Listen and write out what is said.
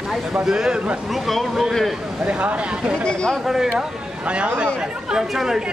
रुक और लोग हैं। अरे हाँ, कहाँ खड़े हैं यहाँ? हाँ, यहाँ पे अच्छा। अच्छा लाइट।